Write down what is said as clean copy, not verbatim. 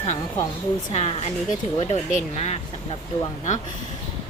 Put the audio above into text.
ของบูชา อันนี้ก็ถือว่าโดดเด่นมากสำหรับดวงเนาะ